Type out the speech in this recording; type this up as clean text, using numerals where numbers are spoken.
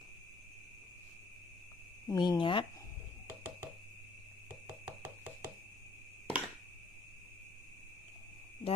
Minyak.